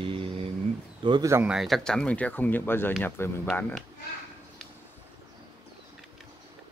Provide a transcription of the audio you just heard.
Đối với dòng này chắc chắn mình sẽ không bao giờ nhập về mình bán nữa.